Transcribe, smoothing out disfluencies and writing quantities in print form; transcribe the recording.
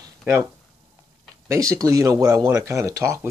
Now, basically, you know, what I want to kind of talk with